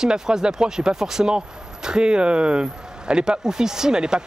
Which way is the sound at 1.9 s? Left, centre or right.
Right.